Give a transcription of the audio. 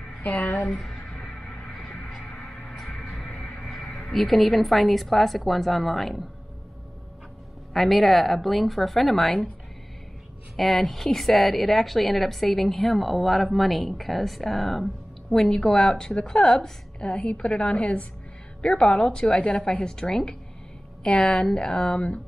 And you can even find these plastic ones online. I made a bling for a friend of mine, and he said it actually ended up saving him a lot of money because when you go out to the clubs, he put it on his beer bottle to identify his drink, and